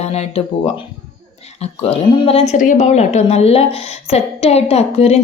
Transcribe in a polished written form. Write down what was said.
ായിട്ട് പോവാം. അക്വേറിയം എന്ന് പറയാൻ ചെറിയ ബൗളാട്ടോ. നല്ല സെറ്റായിട്ട് അക്വേറിയം.